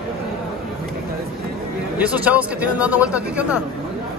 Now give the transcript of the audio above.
¿Y esos chavos que tienen dando vuelta aquí, qué onda?